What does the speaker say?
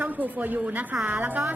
ช่อง True for You นะคะ แล้วก็